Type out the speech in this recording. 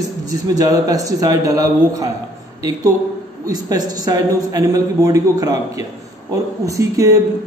जिसमें ज़्यादा पेस्टिसाइड डाला वो खाया। एक तो इस पेस्टिसाइड ने उस एनिमल की बॉडी को ख़राब किया और उसी के।